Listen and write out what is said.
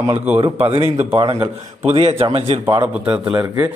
நம்மளுக்கு ஒரு 15 பாடங்கள் புதிய சமச்சீர் பாடப்புத்தகத்தில் இருக்குது.